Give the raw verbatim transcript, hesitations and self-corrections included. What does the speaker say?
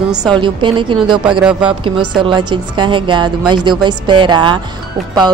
Um Saulinho, pena que não deu pra gravar porque meu celular tinha descarregado, mas deu pra esperar o Paulo.